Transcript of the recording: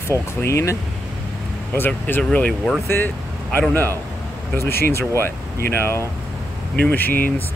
Full clean? Is it really worth it? I don't know. Those machines are what, you know? New machines.